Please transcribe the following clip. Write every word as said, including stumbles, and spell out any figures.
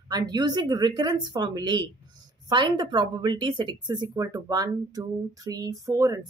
And using recurrence formulae, find the probabilities at x is equal to one, two, three, four and